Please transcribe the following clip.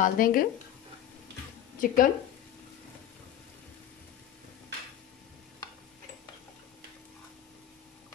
डाल देंगे चिकन।